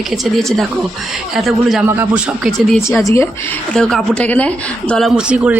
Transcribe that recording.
কেচে দিয়েছি। দেখো এতগুলো জামা কাপড় সব কেচে দিয়েছি আজকে। দেখো কাপড়টা এখানে দলা মুচড়ি করে।